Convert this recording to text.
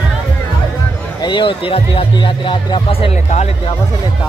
Ey, Diego, tira, tira, tira, tira, tira para hacerle tales, tira para hacerle.